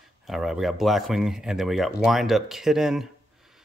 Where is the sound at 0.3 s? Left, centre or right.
Centre.